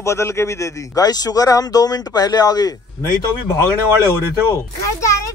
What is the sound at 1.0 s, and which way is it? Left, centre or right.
Speech, left.